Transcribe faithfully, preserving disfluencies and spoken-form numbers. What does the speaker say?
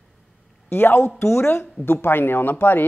E a altura do painel na parede.